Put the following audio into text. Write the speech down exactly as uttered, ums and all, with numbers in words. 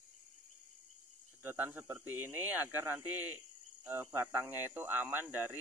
Sedotan seperti ini agar nanti e, batangnya itu aman dari